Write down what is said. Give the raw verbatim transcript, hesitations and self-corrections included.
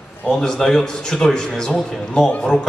Он издает чудовищные звуки, но в руках.